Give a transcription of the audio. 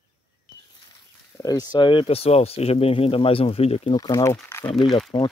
É isso aí, pessoal. Seja bem-vindo a mais um vídeo aqui no canal Família Ponte.